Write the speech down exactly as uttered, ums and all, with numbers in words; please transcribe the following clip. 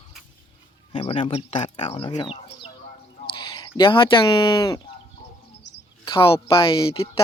ให้บ่นำเพิ่นตัดเอาเนาะพี่น้อง เดี๋ยวเราจัง เข้าไปติดตาม